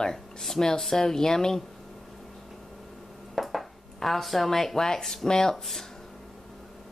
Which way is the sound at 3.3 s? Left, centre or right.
Centre.